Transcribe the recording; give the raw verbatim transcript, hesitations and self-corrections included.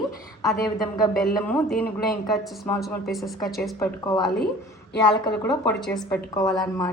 అదేవిధంగా బెల్లము, దీన్ని కూడా ఇంకా స్మాల్ స్మాల్ పీసెస్గా చేసి పెట్టుకోవాలి. యాలకులు కూడా పొడి చేసి పెట్టుకోవాలన్నమాట.